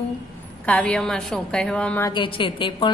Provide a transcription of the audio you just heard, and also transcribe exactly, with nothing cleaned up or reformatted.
કાવ્યમાં શું કહેવા માગે છે તે પણ.